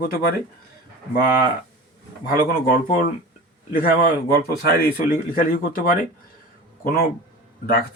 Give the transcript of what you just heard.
হতে পারে, বা ভালো কোনো গল্প লেখা বা গল্প শায়েরি এইসব লেখালেখি করতে পারে। কোনো ডাক্তার।